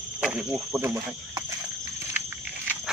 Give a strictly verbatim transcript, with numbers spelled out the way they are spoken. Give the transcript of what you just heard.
Uh, bener banget.